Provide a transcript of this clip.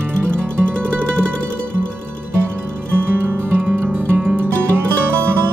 (no speech)